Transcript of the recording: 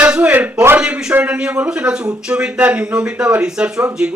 এরপর যে বিষয়টা নিয়ে বলবো সেটা হচ্ছে উচ্চবিদ্যা, নিম্নবিদ্যা বা রিসার্চ ওয়ার্ক, যেগুলো।